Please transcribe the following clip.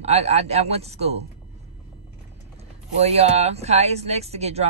I went to school. Well, y'all, Kai is next to get dropped.